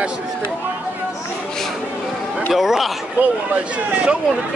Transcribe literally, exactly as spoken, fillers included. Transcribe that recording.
Yo, Rob. Like shit, the show on the.